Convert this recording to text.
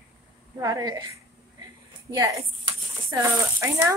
Got it. Yes. So right now.